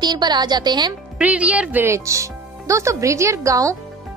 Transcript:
3 पर आ जाते हैं ब्रिरियर विलेज। दोस्तों, ब्रिरियर गांव।